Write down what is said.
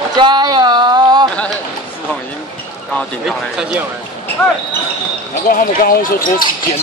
加油！思宏已经刚好顶到了。再见。难怪他们刚刚会说拖时间。